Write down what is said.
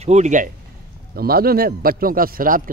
छूट गए। तो मालूम है बच्चों का श्राप।